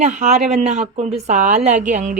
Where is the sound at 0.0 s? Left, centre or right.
Right.